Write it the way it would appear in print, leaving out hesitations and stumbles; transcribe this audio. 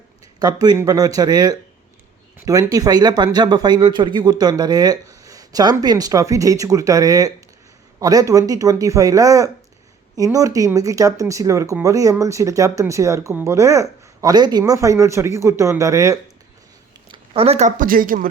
Cup win பண்ண வச்சார். 25ல் Punjab finals வரைக்கும் கூப்பிட்டு வந்தார். சாம்பியன்ஸ் ட்ராஃபி ஜெயிச்சு கொடுத்தாரு. அதே 2025ல் இன்னொரு டீமுக்கு கேப்டன்சியில் இருக்கும்போது, எம்எல்சியில் கேப்டன்சியாக இருக்கும்போது அதே டீமை ஃபைனல்ஸ் வரைக்கும் கூப்பிட்டு வந்தார். ஆனால் கப்பு ஜெயிக்க முடியல.